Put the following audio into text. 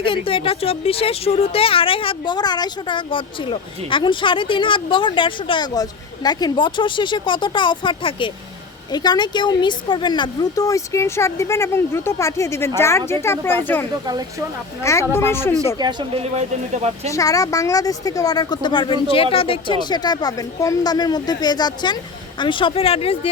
কিন্তু এটা 24-এর শুরুতে 2.5 হাত বহর 250 টাকা গজ ছিল, এখন 3.5 হাত বহর 150 টাকা গজ। দেখেন বছর শেষে কতটা অফার থাকে, এই কারণে কেউ মিস করবেন না, দ্রুত স্ক্রিনশট দিবেন এবং দ্রুত পাঠিয়ে দিবেন যার যেটা প্রয়োজন। কালেকশন আপনারা একদমই সুন্দর। ক্যাশ অন ডেলিভারিতে নিতে পারছেন, সারা বাংলাদেশ থেকে অর্ডার করতে পারবেন, যেটা দেখছেন সেটাই পাবেন, কম দামের মধ্যে পেয়ে যাচ্ছেন। আমি শপের অ্যাড্রেস দিয়ে